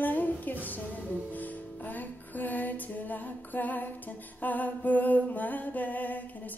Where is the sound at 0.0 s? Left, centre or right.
Left.